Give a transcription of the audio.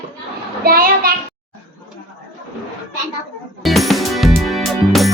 যাই হোক।